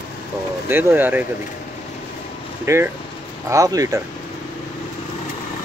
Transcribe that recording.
तो दे दो यार एक दी, 1.5 हाफ लीटर।